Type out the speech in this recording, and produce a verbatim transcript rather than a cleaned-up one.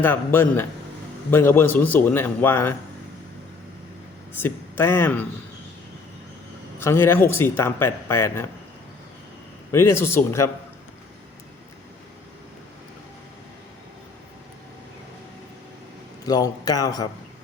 ดับเบิลน่ะเบิ้ลกับเบิ้ลศูนย์ศูนย์เนี่ยผมว่านะ สิบแต้ม ครั้งที่แล้วหกสี่ตามแปดแปดนะครับ วันนี้เด่นสุดศูนย์ครับ ลองเก้าครับ